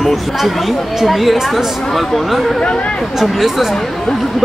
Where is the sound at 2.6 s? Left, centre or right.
Left.